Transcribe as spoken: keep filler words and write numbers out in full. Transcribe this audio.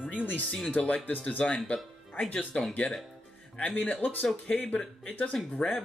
Really seem to like this design, but I just don't get it. I mean, it looks okay, but it, it doesn't grab